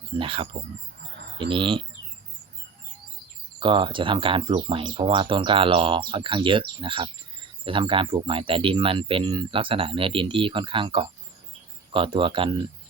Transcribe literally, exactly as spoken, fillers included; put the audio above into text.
นะครับผม ทีนี้ ก็จะทำการปลูกใหม่เพราะว่าต้นกล้ารอค่อนข้างเยอะนะครับ จะทำการปลูกใหม่แต่ดินมันเป็นลักษณะเนื้อดินที่ค่อนข้างเกาะ ก่อตัวกัน